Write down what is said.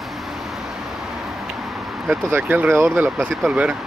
Esto es aquí alrededor de la Placita Olvera.